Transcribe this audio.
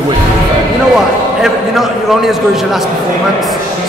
You know what? You're only as good as your last performance.